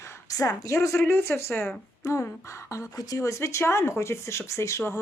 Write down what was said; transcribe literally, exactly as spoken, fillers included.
Все, я розрулю це все. Ну, але хотілося, звичайно, хочеться, щоб все йшло.